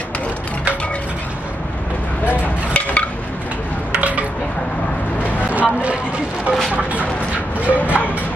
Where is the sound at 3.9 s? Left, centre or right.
Right.